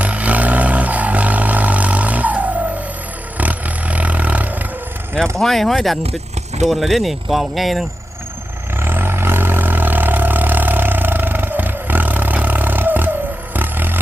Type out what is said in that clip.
นะครับห้อยดันไปโดนเลยเด้นี่กองไงนึง